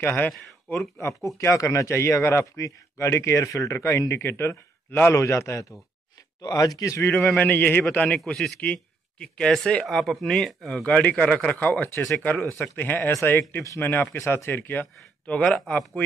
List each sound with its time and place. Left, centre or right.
0.0 s speech: left
1.0 s speech: left
6.4 s speech: left
7.3 s speech: left
9.2 s speech: centre
10.7 s speech: centre
13.1 s speech: left
13.7 s speech: left
15.2 s speech: centre